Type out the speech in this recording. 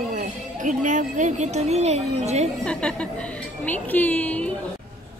Kidnap करके तो नहीं ले मुझे। मिकी।